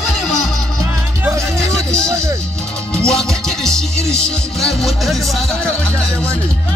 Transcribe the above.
Ba ne ba. Me kake da shi? Wa kake da shi irin Shehu Ibrahim wanda zai sada ka da Allah yanzu?